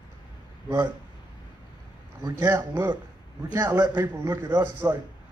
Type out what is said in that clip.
But we can't let people look at us and say,